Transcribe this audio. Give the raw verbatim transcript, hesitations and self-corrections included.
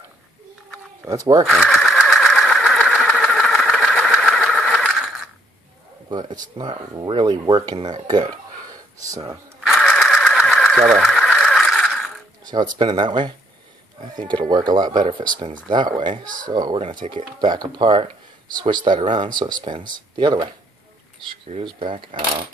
So it's working, but it's not really working that good. So, see how, the, see how it's spinning that way? I think it'll work a lot better if it spins that way. So we're gonna take it back apart, switch that around so it spins the other way. Screws back out.